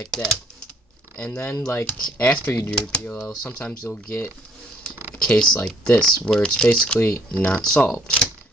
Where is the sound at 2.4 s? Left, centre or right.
Left.